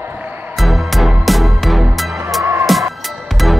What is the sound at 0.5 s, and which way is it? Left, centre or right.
Music, centre.